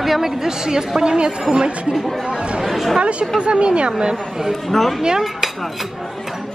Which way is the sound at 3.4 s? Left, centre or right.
Right.